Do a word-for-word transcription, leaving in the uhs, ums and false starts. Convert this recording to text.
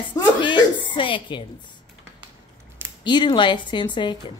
ten seconds. You didn't last ten seconds.